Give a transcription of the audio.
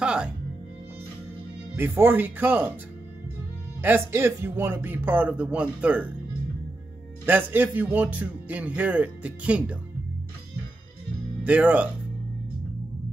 Before he comes. As if you want to be part of the 1/3. That's if you want to inherit the kingdom thereof.